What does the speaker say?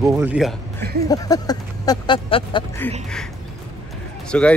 वो बोल दिया। So guys.